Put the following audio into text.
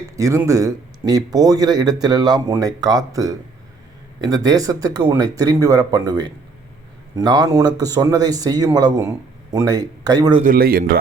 இருந்து நீ போகிற இடத்திலெல்லாம் உன்னை காத்து இந்த தேசத்துக்கு உன்னை திரும்பி வர பண்ணுவேன். நான் உனக்கு சொன்னதை செய்யும் அளவும் உன்னை கைவிடுவதில்லை என்றார்.